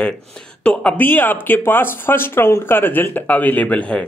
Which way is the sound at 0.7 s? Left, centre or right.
Left.